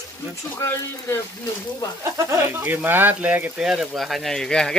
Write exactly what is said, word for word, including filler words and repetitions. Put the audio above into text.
လူချုကလေးလေနေဘူးပါ ဂေမတ်လေကတဲ့ရဘာဟညာရက။